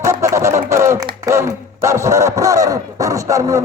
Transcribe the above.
যোগ্যতা প্রমাণ করে এই তার সেরা প্লেয়ারের পুরস্কার নিয়ে।